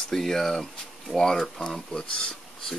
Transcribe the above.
The water pump. Let's see.